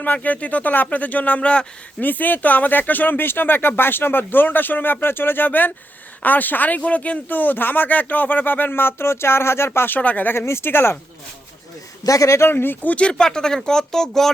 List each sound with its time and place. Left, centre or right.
0.0 s speech: left
2.0 s speech: left
10.0 s speech: left
10.3 s speech: left
12.0 s speech: left
12.5 s speech: left
12.9 s speech: left